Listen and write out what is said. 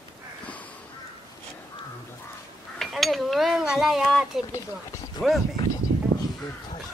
ཨ་རེ་ལུང་ང་ལ་ཡ་ཐེབས་ཀྱི་འདུག།